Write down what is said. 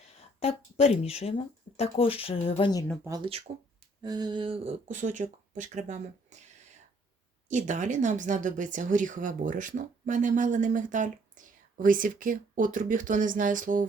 Так, перемішуємо. Також ванільну паличку, кусочок пошкребемо. І далі нам знадобиться горіхове борошно, в мене мелений мигдаль, висівки, отрубі, хто не знає слово.